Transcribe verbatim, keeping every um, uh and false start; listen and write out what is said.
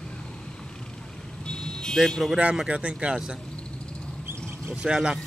Del programa Quédate en Casa. O sea, la